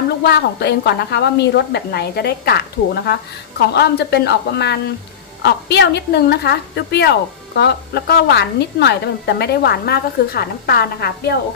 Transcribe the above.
ลูกหว้าของตัวเองก่อนนะคะ ว่ามีรสแบบไหนจะได้กะถูกนะคะ ของอ้อมจะเป็นออกประมาณออกเปรี้ยวนิดนึงนะคะ เปรี้ยวๆก็แล้วก็หวานนิดหน่อยแต่ไม่ได้หวานมากก็คือขาดน้ำตาลนะคะ เปรี้ยวโอ